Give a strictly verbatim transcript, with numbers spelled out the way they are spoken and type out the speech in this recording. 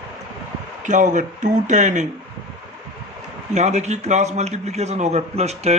क्या होगा? To tan A. यहाँ देखिए, क्रॉस मल्टीप्लिकेशन होगा, प्लस टेन।